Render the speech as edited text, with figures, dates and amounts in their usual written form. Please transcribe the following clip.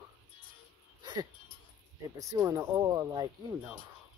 They pursuing the oil like, you know.